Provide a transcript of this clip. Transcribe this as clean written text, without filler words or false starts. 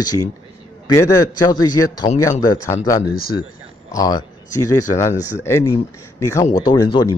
情，别的教这些同样的残障人士啊，脊椎损伤人士，哎，你看我都能做，你。